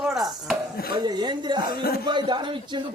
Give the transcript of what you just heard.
అయ్యా ఏందిరా, రూపాయి దానం ఇచ్చిండు.